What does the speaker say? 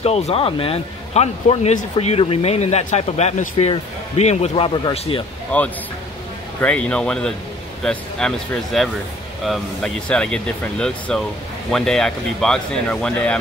Goes on, man. How important is it for you to remain in that type of atmosphere, being with Robert Garcia? Oh, it's great. You know, one of the best atmospheres ever. Like you said, I get different looks. So one day I could be boxing, or one day I